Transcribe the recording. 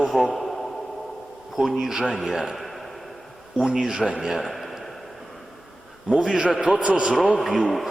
Słowo poniżenie, uniżenie. Mówi, że to, co zrobił,